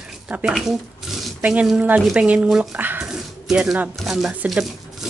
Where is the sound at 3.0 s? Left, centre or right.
Centre.